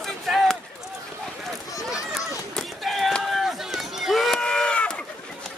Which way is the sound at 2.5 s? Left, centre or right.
Centre.